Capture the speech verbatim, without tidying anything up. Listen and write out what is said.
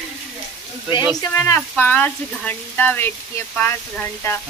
Bank में ना पाँच घंटा वेट किए, पाँच घंटा।